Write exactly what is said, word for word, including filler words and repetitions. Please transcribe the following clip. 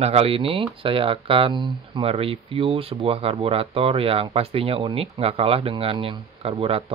Nah, kali ini saya akan mereview sebuah karburator yang pastinya unik, nggak kalah dengan yang karburator.